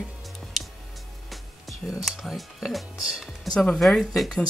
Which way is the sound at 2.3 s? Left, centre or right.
Centre.